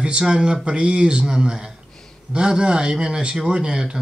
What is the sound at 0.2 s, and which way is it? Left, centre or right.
Speech, right.